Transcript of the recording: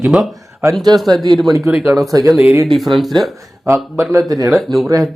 അഞ്ചാം സ്ഥാനത്ത് ഈ ഒരു മണിക്കൂറിൽ കാണാൻ സാധിക്കുക നേരിയ ഡിഫറൻസിന് അക്ബറിനെ തന്നെയാണ്. നൂറെ.